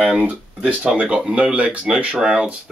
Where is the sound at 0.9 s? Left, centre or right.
Right.